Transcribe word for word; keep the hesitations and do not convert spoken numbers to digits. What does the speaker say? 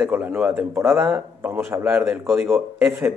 Con la nueva temporada. Vamos a hablar del código F.